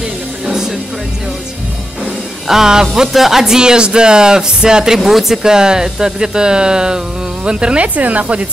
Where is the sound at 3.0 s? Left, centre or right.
Centre.